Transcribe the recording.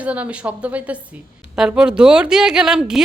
যেন আমি শব্দ পাইতেছি। তারপর দৌড় দিয়ে গেলাম, গিয়ে।